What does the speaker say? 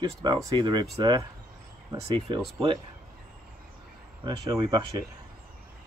Just about see the ribs there. Let's see if it'll split. Where shall we bash it?